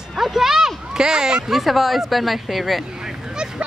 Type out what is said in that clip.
Okay. Okay, these have always been my favorite.